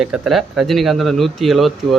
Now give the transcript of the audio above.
இயக்கத்தில் ரஜினிகாந்தோட 171.